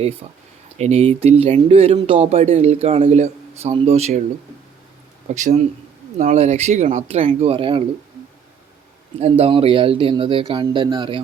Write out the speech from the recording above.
സേഫാണ്. ഇനി ഇതിൽ രണ്ടുപേരും ടോപ്പായിട്ട് നിൽക്കുകയാണെങ്കിൽ സന്തോഷമേ ഉള്ളൂ. പക്ഷെ നാളെ രക്ഷിക്കണം, അത്രേ എനിക്ക് പറയാനുള്ളൂ. എന്താണ് റിയാലിറ്റി എന്നത് കണ്ട് തന്നെ അറിയാം.